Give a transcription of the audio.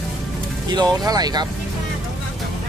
กิโลเท่าไหร่ครับ